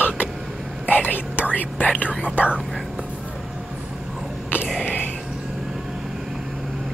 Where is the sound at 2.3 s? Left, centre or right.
Right.